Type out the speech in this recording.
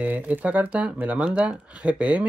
Esta carta me la manda GPM.